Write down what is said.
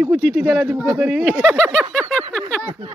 Cuțite de alea de bucătărie.